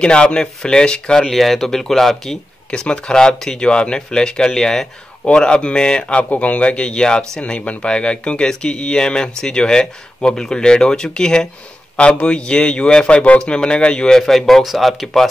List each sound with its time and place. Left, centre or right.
0.0 s speech: centre
1.2 s speech: centre
2.7 s speech: centre